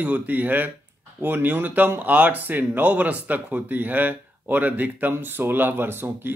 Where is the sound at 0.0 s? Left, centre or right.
Right.